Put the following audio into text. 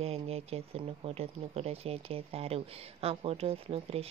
Enjoy చేస్తున్న ఫొటోస్ను కూడా share చేశారు. ఆ ఫొటోస్లో క్రిష్.